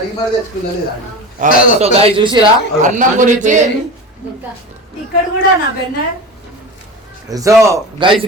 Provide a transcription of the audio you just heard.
మరి తెచ్చుకుందా లేదా? So guys, చూసిరా అన్నం గురించి. ఇక్కడ కూడా నా బెన్నర్. So guys.